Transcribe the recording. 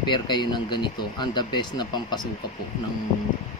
Prepare kayo ng ganito, ang the best na pampasuka po ng